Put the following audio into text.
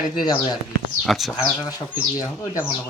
গাড়িতে যাবে আর কি। আচ্ছা। ভাড়া টাড়া সব কিছু ইয়ে হবে, ওইটা মনে।